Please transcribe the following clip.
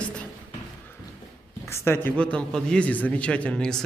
Кстати, в этом подъезде замечательные.